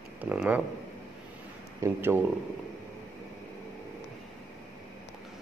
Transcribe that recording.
ប៉ុណ្ណឹងមកយើងចូល។